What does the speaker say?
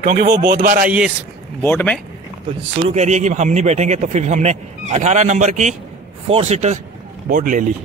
क्योंकि वो बहुत बार आई है इस बोट में, तो शुरू कह रही है कि हम नहीं बैठेंगे, तो फिर हमने 18 नंबर की 4 सीटर बोट ले ली।